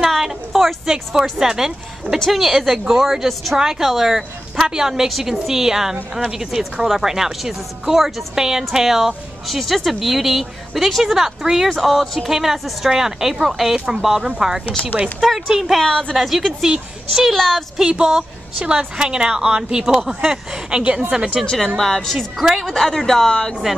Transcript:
94647. Petunia is a gorgeous tricolor Papillon mix. You can see, I don't know if you can see it's curled up right now, but she has this gorgeous fantail. She's just a beauty. We think she's about 3 years old. She came in as a stray on April 8th from Baldwin Park, and she weighs 13 pounds. And as you can see, she loves people. She loves hanging out on people and getting some attention and love. She's great with other dogs and